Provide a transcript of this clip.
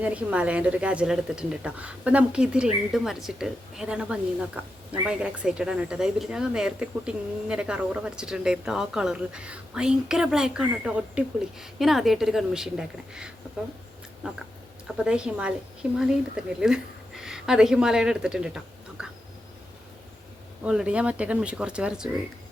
ഞാൻ ഹിമാലയന്റെ ഒരു കാജൽ എടുത്തിട്ടുണ്ട് കേട്ടോ. അപ്പോൾ നമുക്ക് ഇത് രണ്ടും വരച്ചിട്ട് ഏതാണ് ഭംഗി നോക്കാം. ഞാൻ ഭയങ്കര എക്സൈറ്റഡ് ആണ് കേട്ടോ. അതായത് ഇതിൽ ഞാൻ നേരത്തെ കൂട്ടി ഇങ്ങനെ കറവറ വരച്ചിട്ടുണ്ട്. എന്താ കളറ് ഭയങ്കര ബ്ലാക്കാണ് കേട്ടോ, അടിപൊളി. ഞാൻ ആദ്യമായിട്ടൊരു കൺമഷി ഉണ്ടാക്കണേ. അപ്പം നോക്കാം. അപ്പോൾ അതേ ഹിമാലയന്റെ തന്നെയല്ലേ ഇത്? അതെ, ഹിമാലയയുടെ എടുത്തിട്ടുണ്ട് കേട്ടോ. നോക്കാം. ഓൾറെഡി ഞാൻ മറ്റേ കൺമഷി കുറച്ച് വരച്ചു പോയി.